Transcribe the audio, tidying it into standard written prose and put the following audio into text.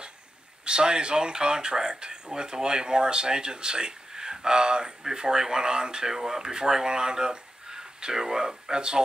Sign his own contract with the William Morris Agency before he went on to Edsall.